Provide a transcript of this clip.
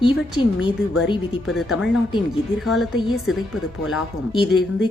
இவற்றின் மீது வரி விதிப்பது தமிழ்நாட்டின் எதிர்காலத்தையே சிதைப்பது போலாகும். இதிலிருந்து